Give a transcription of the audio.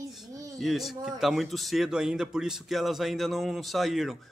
Isso, que tá muito cedo ainda, por isso que elas ainda não saíram.